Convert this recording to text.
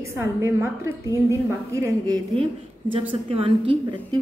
एक साल में मात्र 3 दिन बाकी रह गए थे जब सत्यवान की मृत्यु।